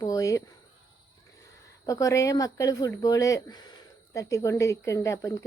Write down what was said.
പോയി. അപ്പോൾ കുറേ മക്കൾ ഫുട്ബോള് തട്ടിക്കൊണ്ടിരിക്കുന്നുണ്ട്. അപ്പോൾ എനിക്ക്